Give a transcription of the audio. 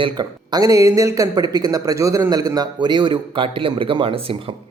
അങ്ങനെ എഴുന്നേൽക്കാൻ പഠിപ്പിക്കുന്ന, പ്രചോദനം നൽകുന്ന ഒരേ ഒരു കാട്ടിലെ മൃഗമാണ് സിംഹം.